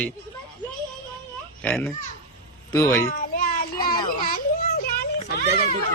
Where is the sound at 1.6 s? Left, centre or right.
Centre.